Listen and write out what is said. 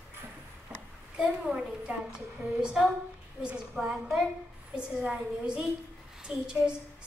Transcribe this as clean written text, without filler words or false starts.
Good morning, Dr. Caruso, Mrs. Blackler, Mrs. Iannuzzi, teachers,